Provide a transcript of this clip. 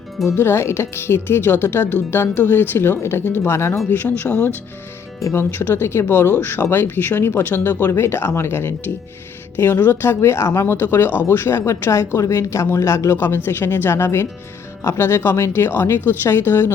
বন্ধুরা, এটা খেতে যতটা দুর্দান্ত হয়েছিল, এটা কিন্তু বানানো ভীষণ সহজ এবং ছোট থেকে বড় সবাই ভীষণই পছন্দ করবে, এটা আমার গ্যারেন্টি। তাই অনুরোধ থাকবে আমার মতো করে অবশ্যই একবার ট্রাই করবেন। কেমন লাগলো কমেন্ট সেকশানে জানাবেন। আপনাদের কমেন্টে অনেক উৎসাহিত হয়ে।